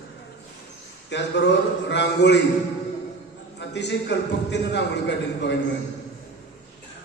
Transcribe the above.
त्याचबरोबर रांगोळी, अतिशय कल्पकतेने रांगोळी काढलेली बघायला मिळाली.